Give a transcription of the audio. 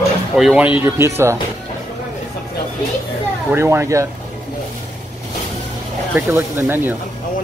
Or you want to eat your pizza? What do you want to get? Take a look at the menu.